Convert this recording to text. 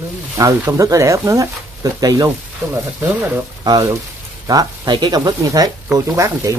Ừ, công thức để ốp nướng á, cực kỳ luôn. Chung là thịt nướng là được. Đó, thì cái công thức như thế cô chú bác anh chị.